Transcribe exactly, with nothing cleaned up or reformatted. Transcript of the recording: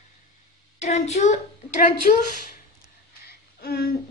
Tronchus, tronchus.